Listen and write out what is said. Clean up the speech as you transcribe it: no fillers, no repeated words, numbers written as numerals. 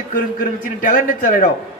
Kwrwng kwrwng chini talented chwrai rok.